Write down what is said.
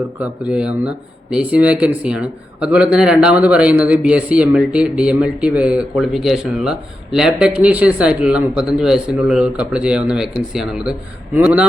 Apply ചെയ്യാവുന്ന nursing വേക്കൻസിയാണ്. അതുപോലെ തന്നെ രണ്ടാമത് പറയുന്നത് BSc MLT DMLT ക്വാളിഫിക്കേഷനുള്ള lab technicians ആയിട്ടുള്ള 35 വയസ്സിനുള്ളവർക്ക് അപ്ലൈ ചെയ്യാവുന്ന വേക്കൻസിയാണുള്ളത്. മൂന്നാമത്.